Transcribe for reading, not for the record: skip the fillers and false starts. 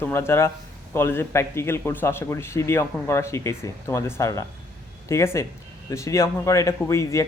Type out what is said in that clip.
তোমরা যারা কলেজে প্র্যাকটিক্যাল করছো, আশা করি সিঁড়ি অঙ্কন করা শিখেছে তোমাদের স্যাররা, ঠিক আছে? তো সিঁড়ি অঙ্কন করা এটা খুবই ইজি।